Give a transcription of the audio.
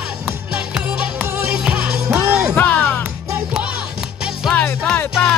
Five. Five, five, five.